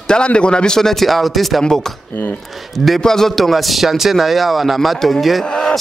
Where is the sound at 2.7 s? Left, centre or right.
Centre.